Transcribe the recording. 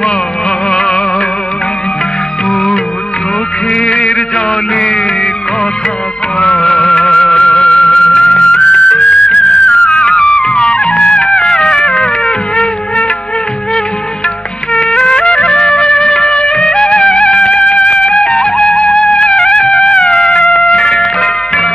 ও চোখের জলে কথা।